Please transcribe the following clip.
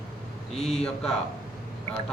ఈ యొక్క.